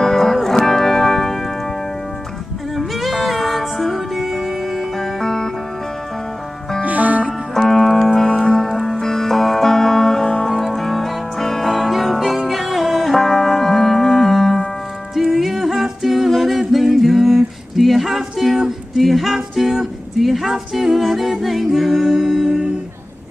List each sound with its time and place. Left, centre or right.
0.0 s music: centre
2.7 s music: centre
6.8 s music: right
7.5 s music: centre
15.3 s a capella: centre
17.7 s music: centre
19.8 s humming: centre